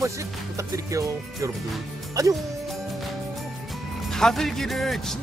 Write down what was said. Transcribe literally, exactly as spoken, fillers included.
번씩 부탁드릴게요. 여러분들 안녕. 다슬기를